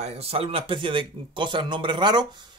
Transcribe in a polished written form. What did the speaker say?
Sale una especie de cosas, nombres raros.